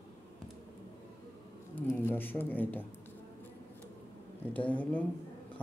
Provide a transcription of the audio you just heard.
দর্শক, এটাই হলো।